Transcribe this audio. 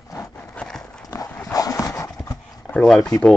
Heard a lot of people